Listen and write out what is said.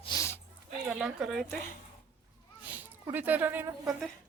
ಈಗ ಅಲಂಕಾರ ಐತೆ. ಕುಡಿತಾರ ನೀನು ಬಂದೆ.